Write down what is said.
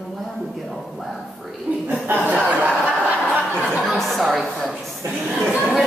The lab would get all the lab free. I'm sorry, folks.